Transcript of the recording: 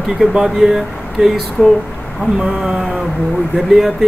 हकीकत बात यह है कि इसको हम वो इधर ले आते।